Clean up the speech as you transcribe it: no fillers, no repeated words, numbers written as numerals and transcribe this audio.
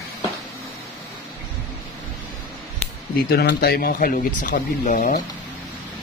Dito naman tayo mga kalugit sa kabila.